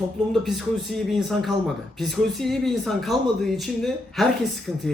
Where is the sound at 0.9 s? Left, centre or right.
Centre.